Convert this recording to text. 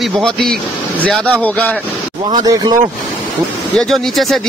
बहुत ही ज्यादा होगा। वहां देख लो, ये जो नीचे से।